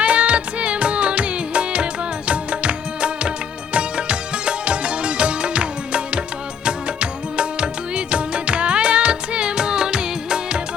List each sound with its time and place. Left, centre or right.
0.0 s music: right